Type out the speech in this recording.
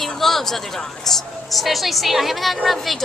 He loves other dogs, especially Saint. I haven't had him around big.